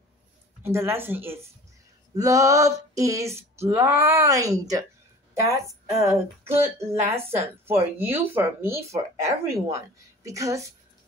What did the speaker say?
And the lesson is, love is blind. That's a good lesson for you, for me, for everyone. Because